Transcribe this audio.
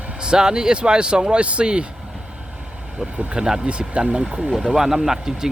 ซานี่ SY 204 รถขุดขนาด 20 ตันทั้งคู่ แต่ว่าน้ำหนักจริง